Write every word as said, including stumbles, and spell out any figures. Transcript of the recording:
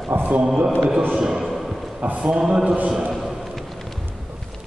Affondo e torsione, affondo e torsione.